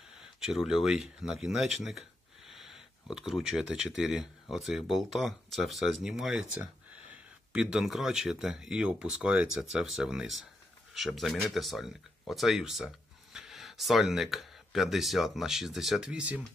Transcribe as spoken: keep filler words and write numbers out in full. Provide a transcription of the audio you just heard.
Чи рульовий накінечник. Откручуєте чотири оцих болта, це все знімається, піддонкрачуєте і опускається це все вниз, щоб замінити сальник. Оце і все. Сальник п'ятдесят на шістдесят вісім.